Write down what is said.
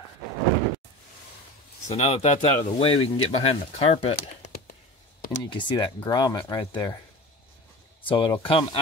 So now that that's out of the way, we can get behind the carpet, and you can see that grommet right there. So it'll come